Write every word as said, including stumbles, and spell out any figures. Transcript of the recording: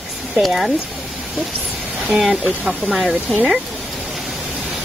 Band, oops, and a Tofflemire retainer.